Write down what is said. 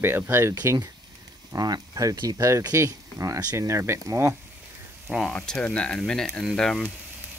Bit of poking. Right, pokey pokey. Right, that's in there a bit more. Right, I'll turn that in a minute and.